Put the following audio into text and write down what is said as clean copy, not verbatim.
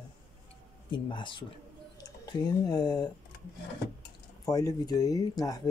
این محصول. توی این فایل ویدیویی نحوه.